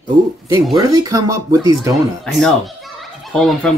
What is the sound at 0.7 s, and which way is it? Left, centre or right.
Speech, centre.